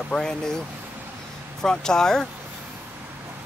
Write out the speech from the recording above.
A brand new front tire.